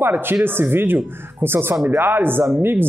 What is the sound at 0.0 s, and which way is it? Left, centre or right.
Speech, right.